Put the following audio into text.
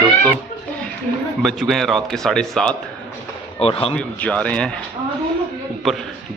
दोस्तों बज चुके हैं रात के 7:30 और हम जा रहे हैं ऊपर।